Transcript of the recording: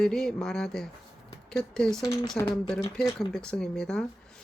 말하되, 곁에 선 사람들은 패역한 백성입니다.